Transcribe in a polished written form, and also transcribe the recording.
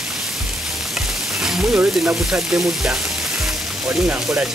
Omunnyo already nagutaddemu dda wali nga nkola.